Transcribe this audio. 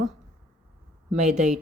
ಮೈದಾ.